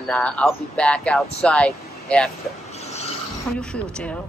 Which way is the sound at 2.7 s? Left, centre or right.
Centre.